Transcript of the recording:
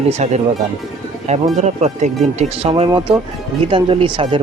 সাধের বাগান। হ্যাঁ বন্ধুরা, প্রত্যেক দিন ঠিক সময় মতো গীতাঞ্জলি সাধের।